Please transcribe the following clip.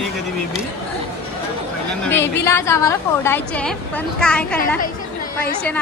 कधी बेबी पहिल्यांदा. बेबीला आज आम्हाला फोडायचे आहे, पण काय करणार, पैसे.